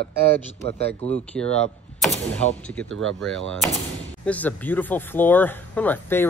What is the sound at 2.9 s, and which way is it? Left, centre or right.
Speech, right.